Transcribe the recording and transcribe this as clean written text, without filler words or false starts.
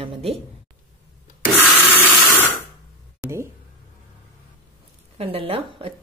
മതി. കണ്ടല്ലോ.